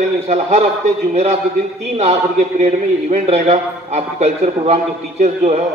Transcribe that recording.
इंशाल्लाह हर हफ्ते जुमेरा के दिन 3 आखिर के पीरियड में ये इवेंट रहेगा। आपके कल्चर प्रोग्राम के टीचर्स जो है।